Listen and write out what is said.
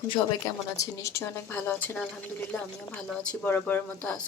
সবাই কেমন আছেন? নিশ্চয়ই অনেক ভালো আছেন। আলহামদুলিল্লাহ, আমিও ভালো আছি। বরাবরের মতো।